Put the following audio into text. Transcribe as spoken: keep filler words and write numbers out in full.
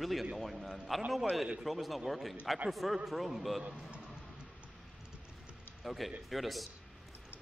Really annoying, man. I don't know why Chrome is not working. I prefer Chrome, but... Okay, here it is.